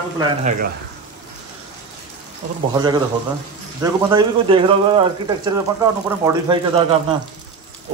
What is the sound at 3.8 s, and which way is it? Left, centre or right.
Speech, centre.